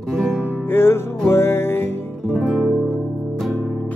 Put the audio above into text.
is away.